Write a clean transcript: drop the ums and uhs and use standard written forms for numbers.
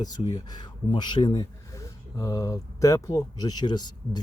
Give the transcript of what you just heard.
Працює у машини тепло вже через.